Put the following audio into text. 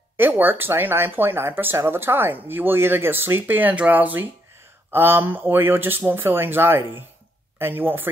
It works 99.9% of the time. You will either get sleepy and drowsy, or you just won't feel anxiety, and you won't freak.